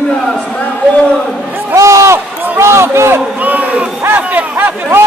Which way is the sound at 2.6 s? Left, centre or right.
Right.